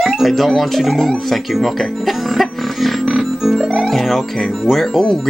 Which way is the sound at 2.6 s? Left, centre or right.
Centre.